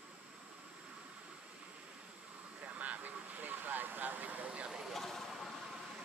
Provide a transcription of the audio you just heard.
តែម៉ាក់វិញឆ្លេឆ្លាយឆ្លាវិញទៅវាអត់ហ៊ាន។